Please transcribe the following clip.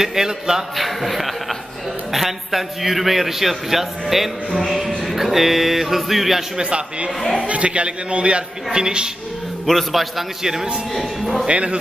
Elliot'la handstand yürüme yarışı yapacağız. En hızlı yürüyen şu mesafeyi, şu tekerleklerin olduğu yer finish. Burası başlangıç yerimiz. En hızlı.